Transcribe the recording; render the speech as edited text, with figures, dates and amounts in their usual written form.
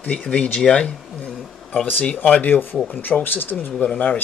VGA, and obviously ideal for control systems. We've got an